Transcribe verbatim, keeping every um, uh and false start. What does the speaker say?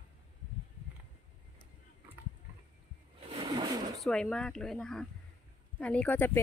สวยมากเลยนะคะ อันนี้ก็จะเป็น